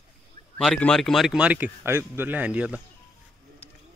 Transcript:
മാറിക്ക് മാറിക്ക് മാറിക്ക് മാറിക്ക്. അത് ഇതൊരു ലാൻഡ് ചെയ്യാത്ത.